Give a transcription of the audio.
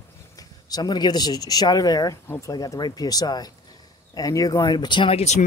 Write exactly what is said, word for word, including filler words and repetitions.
So I'm gonna give this a shot of air. Hopefully I got the right P S I. And you're going to pretend like it's